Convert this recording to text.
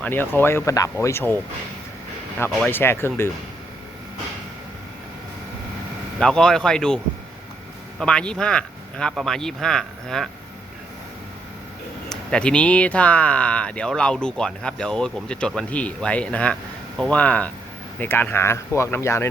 อันนี้เขาไว้ประดับเอาไว้โชว์ นะครับเอาไว้แช่เครื่องดื่ม เราก็ค่อยๆดู ประมาณ 25นะครับประมาณ 25นะฮะ แต่ทีนี้ถ้าเดี๋ยวเราดูก่อนนะครับ เดี๋ยวผมจะจดวันที่ไว้นะฮะเพราะว่าในการหาพวกน้ำยา